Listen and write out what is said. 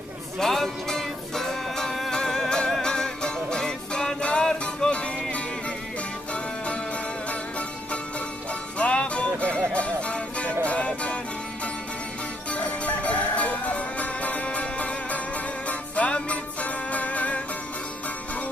Samice i stanarsko dite, Slavonije zemlje plemenite. Samice.